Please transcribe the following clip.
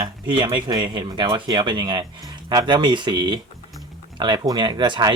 พี่ยังไม่เคยเห็นเหมือนกันว่าเคี้ยวเป็นยังไงนะครับจะมีสี อะไรพวกนี้จะใช้